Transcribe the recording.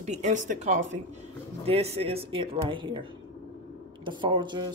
Be instant coffee. This is it right here. The Folgers.